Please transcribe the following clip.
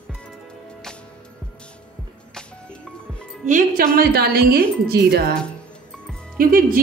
1 चम्मच डालेंगे जीरा, क्योंकि